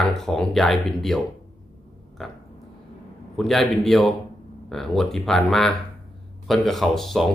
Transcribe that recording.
ของยายบินเดียว ครับ คุณยายบินเดียว งวดที่ผ่านมา เพิ่นก็เข้าสอง